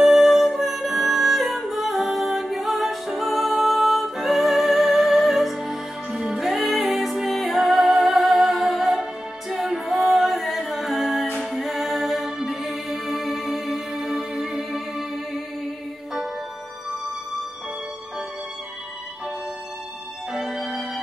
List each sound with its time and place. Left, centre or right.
0.0 s music: centre
20.3 s music: centre